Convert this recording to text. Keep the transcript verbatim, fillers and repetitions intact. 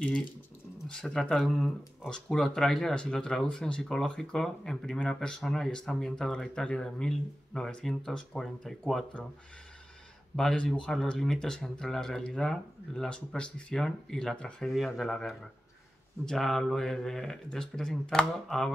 Y se trata de un oscuro thriller, así lo traducen, psicológico, en primera persona, y está ambientado en la Italia de mil novecientos cuarenta y cuatro. Va a desdibujar los límites entre la realidad, la superstición y la tragedia de la guerra. Ya lo he de-, desprecintado, ahora.